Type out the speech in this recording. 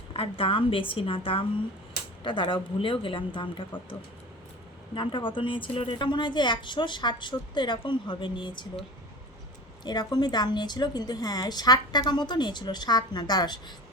আর দাম বেশি না, দামটা দাঁড়াও ভুলেও গেলাম দামটা কত, দামটা কত নিয়েছিল এটা মনে হয় যে 160-70 এরকম হবে নিয়েছিল, এরকমই দাম নিয়েছিল। কিন্তু হ্যাঁ 60 টাকা মতো নিয়েছিল, 60 না দাঁড়াস।